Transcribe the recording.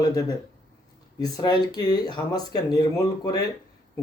দেবে। ইসরায়েল কি হামাসকে নির্মূল করে?